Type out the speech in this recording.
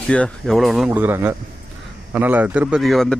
எவ்வளோ வேணாலும் கொடுக்குறாங்க. அதனால் திருப்பதிக்கு வந்துட்டு.